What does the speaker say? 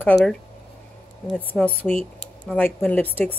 Colored. And it smells sweet. I like when lipsticks